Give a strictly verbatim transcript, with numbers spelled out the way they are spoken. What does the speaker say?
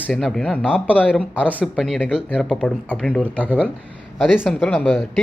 என்ன அப்படின்னா, நாற்பதாயிரம் அரசு பணியிடங்கள் நிரப்பப்படும் அப்படின்ற ஒரு தகவல். அதே சமயத்தில் நம்ம டி.